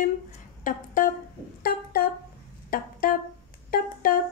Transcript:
टप टप टप टप टप टप टप टप।